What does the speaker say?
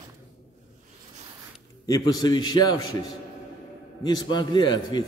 И, посовещавшись, не смогли ответить.